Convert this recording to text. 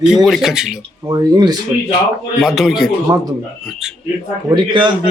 কি পরীক্ষা ছিল? ওই ইংলিশ পরীক্ষা। মাধ্যমিকের? মাধ্যমিক। আচ্ছা। পরীক্ষা।